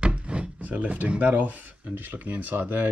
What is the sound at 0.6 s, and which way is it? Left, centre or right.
Speech, right.